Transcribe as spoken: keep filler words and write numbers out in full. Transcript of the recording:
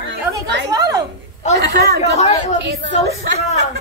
Okay, go swallow. Oh, your heart will be so strong.